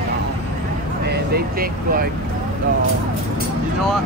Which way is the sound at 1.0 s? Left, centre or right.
Right.